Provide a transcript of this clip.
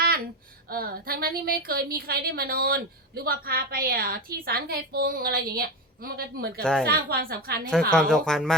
าน ทั้งนั้นที่ไม่เคยมีใครได้มานอน หรือว่าพาไปที่ศาลไคฟงอะไรอย่างเงี้ยมันก็เหมือนกับสร้างความสำคัญให้ ใช่ความ เขา สำคัญมาก